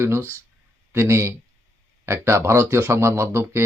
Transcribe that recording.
ইউনূস তিনি একটা ভারতীয় সংবাদ মাধ্যমকে।